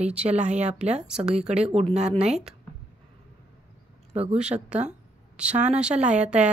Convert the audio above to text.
लाह्या आपल्या सगळीकडे उडणार नाहीत. बघू शकता, छान अशा लाह्या तयार.